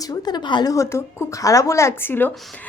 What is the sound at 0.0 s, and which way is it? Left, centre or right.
Speech, left.